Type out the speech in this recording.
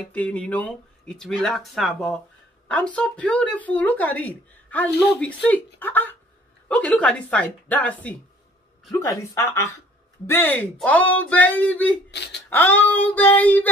Thing, you know, it relaxes her. But I'm so beautiful. Look at it. I love it. See, Okay, look at this side. That I see. Look at this. Babe. Oh, baby. Oh, baby.